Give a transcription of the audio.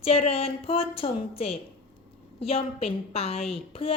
เจริญโพชฌงค์เจ็ด ย่อมเป็นไปเพื่อ